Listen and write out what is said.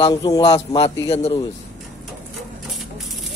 Langsung las, matikan terus.